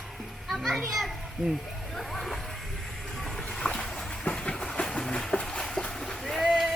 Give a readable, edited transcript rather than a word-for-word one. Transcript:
Apa lihat?